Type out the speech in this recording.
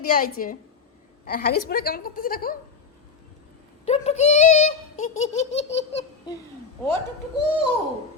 দিয়ে আইছে। আর হাগিস পরে কেমন করতেছে দেখো। টুকটুকি, ও টুকটুকু।